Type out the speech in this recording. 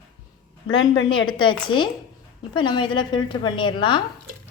Blend பண்ணி எடுத்தாச்சு. இப்போ நம்ம இதில் ஃபில்ட்ரு பண்ணிடலாம்.